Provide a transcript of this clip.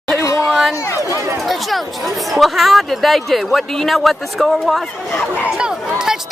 Who won? The Trojans. Well, how did they do? What do you know what the score was? Touchdown.